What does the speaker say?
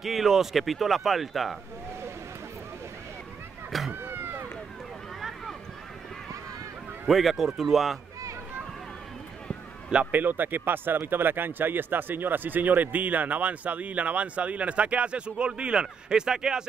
Kilos, que pitó la falta. Juega Cortuluá. La pelota que pasa a la mitad de la cancha. Ahí está, señoras y señores, Dylan. Avanza Dylan, avanza Dylan. Está que hace su gol Dylan. Está que hace.